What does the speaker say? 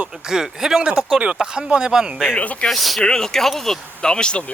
그 해병대 턱걸이로 딱 한 번 해봤는데 16개 하고도 남으시던데요?